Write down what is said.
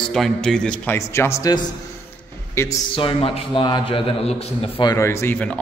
Don't do this place justice. It's so much larger than it looks in the photos, even.